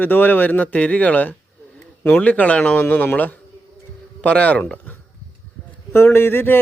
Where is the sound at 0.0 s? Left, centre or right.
Left.